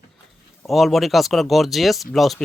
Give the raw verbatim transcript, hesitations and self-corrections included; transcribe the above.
All body কাজ করা, gorgeous blouse piece.